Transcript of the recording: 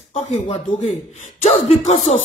Okay, wa do ghe. Just because of